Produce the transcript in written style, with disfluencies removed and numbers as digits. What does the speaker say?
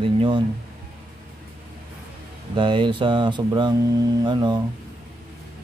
Rin yun. Dahil sa sobrang ano.